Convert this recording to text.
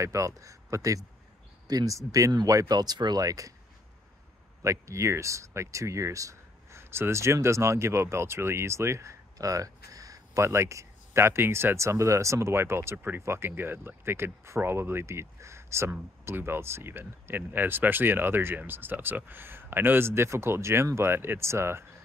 Belt, but they've been white belts for like years, like 2 years. So this gym does not give out belts really easily. But like that being said, some of the white belts are pretty fucking good. Like they could probably beat some blue belts even, and especially in other gyms and stuff. So I know it's a difficult gym, but it's